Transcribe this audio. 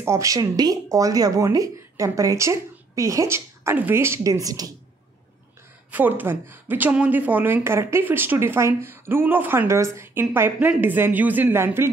Option D, all the above అండి, temperature, pH and waste density. Fourth one, which among the following correctly fits to define rule of hundreds in pipeline design used in landfill?